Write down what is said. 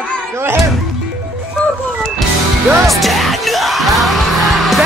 Go ahead. Go. Stand up!